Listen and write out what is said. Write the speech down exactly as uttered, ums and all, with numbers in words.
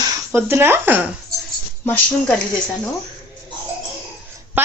పొద్దున mushroom curry చేశాను.